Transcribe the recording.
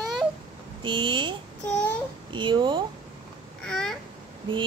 T U V.